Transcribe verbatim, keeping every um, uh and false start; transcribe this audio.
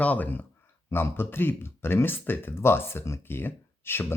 Правильно, нам потрібно перемістити два сірники, щоб